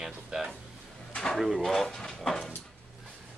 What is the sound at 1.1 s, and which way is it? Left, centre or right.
Drawer open or close, left.